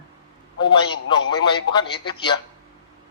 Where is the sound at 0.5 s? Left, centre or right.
Centre.